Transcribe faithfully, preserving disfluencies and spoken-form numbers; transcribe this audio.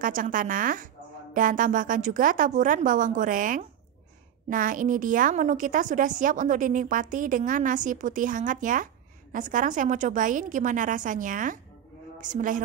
Kacang tanah dan tambahkan juga taburan bawang goreng. Nah, ini dia menu kita sudah siap untuk dinikmati dengan nasi putih hangat ya. Nah, sekarang saya mau cobain gimana rasanya. Bismillahirrahmanirrahim.